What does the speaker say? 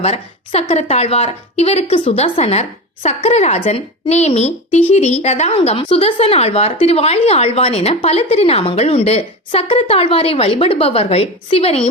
சக்கரத்தாழ்வார். இவருக்கு சுதர்சனர், சக்கரராஜன், நேமி, திகிரி, ரதாங்கம், சுதர்சன் ஆழ்வார், திருவாழி ஆழ்வான் என பல திருநாமங்கள் உண்டு. சக்கரத்தாழ்வாரை வழிபடுபவர்கள் சிவனையும்